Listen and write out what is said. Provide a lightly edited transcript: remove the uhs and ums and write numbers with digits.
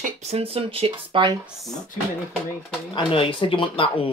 Chips and some chip spice. Not too many for me, please. I know, you said you want that.